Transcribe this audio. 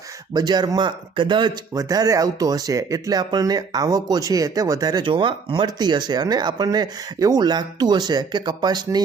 બજારમાં કદાચ વધારે આવતો હશે, એટલે આપણને આવકો છે તે વધારે જોવા મળતી હશે અને આપણને એવું લાગતું હશે કે કપાસની.